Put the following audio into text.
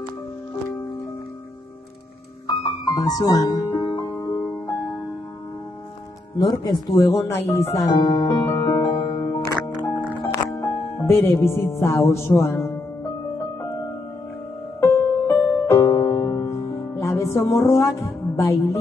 Basoan. Nork ez du egon nahi izan bere bizitza osoan. Labe zomorroak.